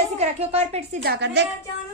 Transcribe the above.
ऐसे कर रखियो, कारपेट सीधा कर देख।